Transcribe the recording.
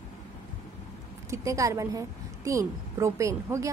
कितने कार्बन है? 3, प्रोपेन हो गया।